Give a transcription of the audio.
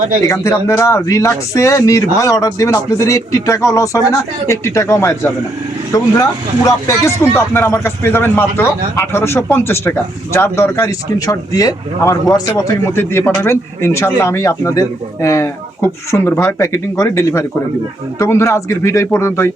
এখান থেকে আপনারা রিল্যাক্সে নির্ভয় অর্ডার দেবেন, আপনাদের একটি টাকাও লস হবে না, একটি টাকাও মায়ের যাবে না। তো বন্ধুরা, পুরা প্যাকেজ কিন্তু আপনারা আমার কাছে পেয়ে যাবেন মাত্র 1850 টাকা। যার দরকার স্ক্রিনশট দিয়ে আমার হোয়াটসঅ্যাপ অথবা মধ্যে দিয়ে পাঠাবেন, ইনশাল্লাহ আমি আপনাদের খুব সুন্দরভাবে প্যাকেটিং করে ডেলিভারি করে দিব। তো বন্ধুরা, আজকের ভিডিও এই পর্যন্তই।